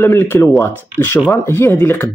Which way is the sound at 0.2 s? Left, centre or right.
Left.